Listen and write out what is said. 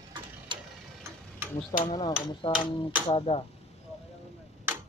Kumusta ang ano? Kumusta ang pasada? Okay lang naman.